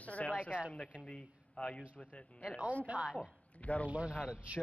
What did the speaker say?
Sort of like system that can be used with it. And an OmPod. Cool. You got to learn how to chill.